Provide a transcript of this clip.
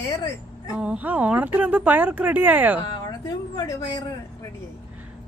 ഓഹാ, ഓണത്തിന് മുമ്പ് പയറൊക്കെ റെഡിയായോ? ഓണത്തിന് മുമ്പ് പയറ് റെഡിയായി.